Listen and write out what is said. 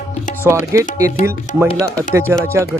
स्वारगेट येथील महिला अत्याचाराच्या.